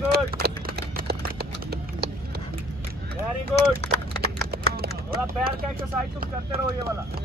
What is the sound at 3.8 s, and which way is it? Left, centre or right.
Run, left.